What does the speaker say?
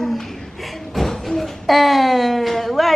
Why?